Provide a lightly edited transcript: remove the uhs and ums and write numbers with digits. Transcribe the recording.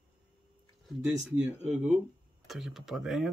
Десния ъгъл. Тук е попадението.